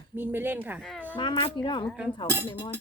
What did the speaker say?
มินไม่เล่นค่ะ มามาพี่น้องมากินข้าวกับแม่มอน